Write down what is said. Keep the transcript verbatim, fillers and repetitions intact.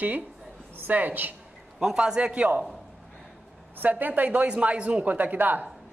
e sete. Vamos fazer aqui, ó. setenta e dois mais um, quanto é que dá?